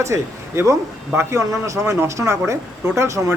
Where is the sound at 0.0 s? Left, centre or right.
Right.